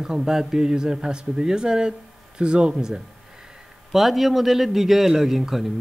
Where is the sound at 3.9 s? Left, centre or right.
Centre.